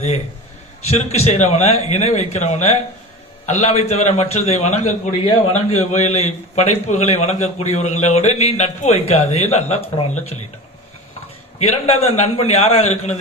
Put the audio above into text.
ஷிர்கு செய்கிறவனை, இணை வைக்கிறவனை, அல்லாவை தவிர மற்றதை வணங்கக்கூடிய படைப்புகளை வணங்கக்கூடியவர்களோடு நீ நட்பு வைக்காதேன்னு அல்லாஹ் குர்ஆன்ல சொல்லிட்டான். இரண்டாவது நண்பன் யாராக இருக்கணும்?